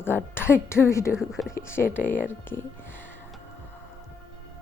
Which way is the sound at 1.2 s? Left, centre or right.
Centre.